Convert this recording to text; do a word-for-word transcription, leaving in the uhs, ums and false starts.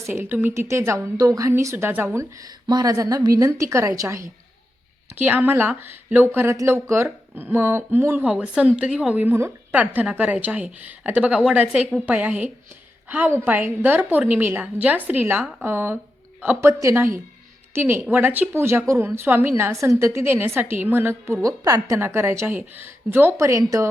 असेल तुम्ही तिथे जाऊन दोघांनीसुद्धा जाऊन महाराजांना विनंती करायची आहे की आम्हाला लवकरात लवकर म मूल व्हावं, संतती व्हावी म्हणून प्रार्थना करायची आहे. आता बघा, वडाचा एक उपाय आहे. हा उपाय दर पौर्णिमेला ज्या स्त्रीला अपत्य नाही तिने वडाची पूजा करून स्वामींना संतती देण्यासाठी मनपूर्वक प्रार्थना करायची आहे. जोपर्यंत.